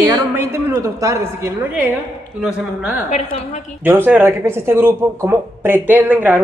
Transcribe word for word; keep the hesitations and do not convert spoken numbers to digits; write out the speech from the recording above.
Llegaron veinte minutos tarde, si quieren no llegan y no hacemos nada. Pero estamos aquí. Yo no sé de verdad qué piensa este grupo, cómo pretenden grabar.